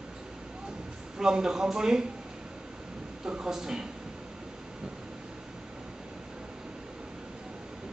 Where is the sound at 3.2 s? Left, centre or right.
Centre.